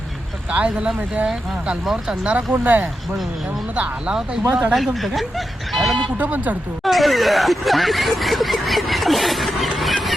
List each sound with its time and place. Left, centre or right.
0.5 s speech: right
2.5 s speech: right
3.8 s speech: centre
4.9 s speech: centre
6.1 s speech: right
6.8 s speech: centre